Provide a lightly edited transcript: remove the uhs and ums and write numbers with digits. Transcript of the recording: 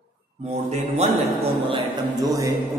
More than one electron वाला atom जो है।